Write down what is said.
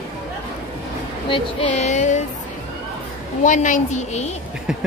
Which is $198.